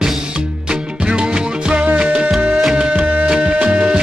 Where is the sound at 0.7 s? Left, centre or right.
Centre.